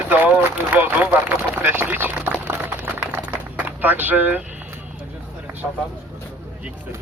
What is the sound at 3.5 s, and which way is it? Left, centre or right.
Speech, right.